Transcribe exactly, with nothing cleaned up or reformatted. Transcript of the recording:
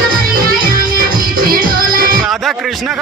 Radha Krishna.